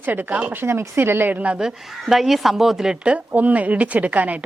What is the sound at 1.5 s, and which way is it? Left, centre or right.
A woman's voice, centre.